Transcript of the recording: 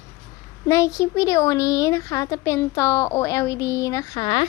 ในคลิปวิดีโอนี้นะคะจะเป็นจอ OLED นะคะ